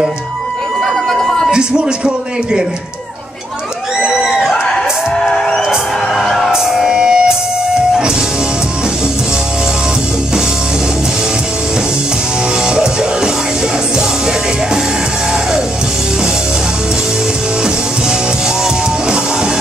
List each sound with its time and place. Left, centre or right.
1.0 s a sound: centre
1.5 s speech: centre
5.1 s music: centre
6.5 s music: centre
12.6 s music: centre